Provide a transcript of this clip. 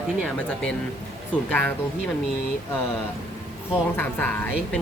ที่เนี่ยมันจะเป็นศูนย์กลางตรงที่มันมี คลองสามสายเป็น